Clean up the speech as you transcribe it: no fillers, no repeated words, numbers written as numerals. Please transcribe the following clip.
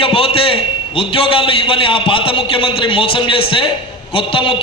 పోతే ఉద్యోగాలు ఇవ్వని ఆ పాత ముఖ్యమంత్రి మోసం చేస్తే కొత్త ముఖ్యమంత్రి.